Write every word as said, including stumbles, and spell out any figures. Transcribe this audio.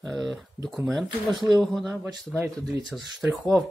документу важливого. Да? Бачите, навіть дивіться, штриховка.